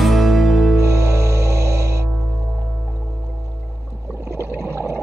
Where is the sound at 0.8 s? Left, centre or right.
Right.